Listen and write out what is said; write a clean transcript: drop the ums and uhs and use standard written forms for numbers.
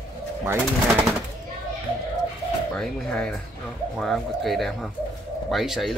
72 nè, 72 nè, đó, hoa cực kỳ đẹp không? 7 xị.